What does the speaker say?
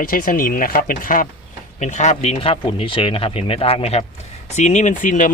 ไม่ใช่สนิมนะครับ เป็นคราบดินคราบฝุ่นเฉยๆนะครับ เห็นเม็ดอาร์คไหมครับซีลนี้เป็นซีลเดิม